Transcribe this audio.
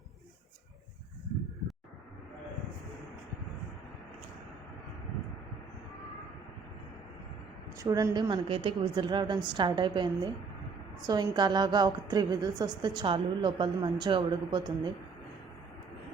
చూడండి, మనకైతే విజిల్ రావడం స్టార్ట్ అయిపోయింది. సో ఇంకా అలాగా ఒక 3 విజిల్స్ వస్తే చాలు, లోపల మంచిగా ఉడికిపోతుంది.